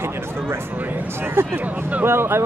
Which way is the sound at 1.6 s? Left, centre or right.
Right.